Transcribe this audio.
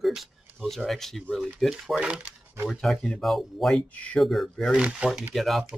Those are actually really good for you. But we're talking about white sugar. Very important to get off of.